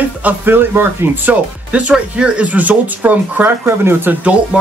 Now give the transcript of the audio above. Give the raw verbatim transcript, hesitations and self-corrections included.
Affiliate marketing. So this right here is results from Crack Revenue. It's adult marketing.